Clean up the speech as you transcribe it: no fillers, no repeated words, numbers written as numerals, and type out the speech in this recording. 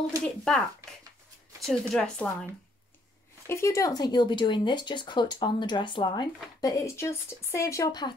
Folded it back to the dress line. If you don't think you'll be doing this, just cut on the dress line, but it just saves your pattern.